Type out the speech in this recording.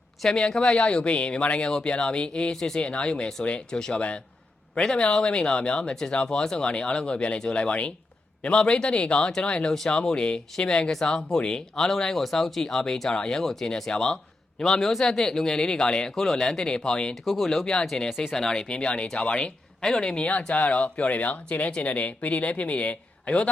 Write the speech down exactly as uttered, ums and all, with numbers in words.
ချန်ပီယံခါးပတ်ရယူပြီးရင်မြန်မာနိုင်ငံကိုပြန်လာပြီးအေးအေးဆေးဆေးအနားယူမယ်ဆိုတဲ့ဂျိုရှွာဗန်။ပရိသတ်များအားလုံးပဲမင်္ဂလာပါဗျာ။မန်ချက်စတာဖော်ဆောင်ကနေအားလုံးကိုပြန်လည်ကြိုလိုက်ပါရစေ။မြန်မာပရိသတ်တွေကကျွန်တော်ရဲ့လှုပ်ရှားမှုတွေ၊ယှဉ်ပြိုင်ကစားမှုတွေအားလုံးတိုင်းကိုစောင့်ကြည့်အားပေးကြတာအရမ်းကိုကျေနပ်စရာပါ။မြန်မာမျိုးဆက်သစ်လူငယ်လေးတွေကလည်းအခုလိုလမ်းသစ်တွေဖောက်ရင်းတခုခုလုပ်ပြချင်တဲ့စိတ်ဆန္ဒတွေပြင်းပြနေကြပါတယ်။အဲ့လိုလေးမြင်ရကြားရတော့ပျော်တယ်ဗျာ။ကျေလဲကျေနပ်တယ်ပီတိလည်းဖြစ်မိတယ်။အယိုး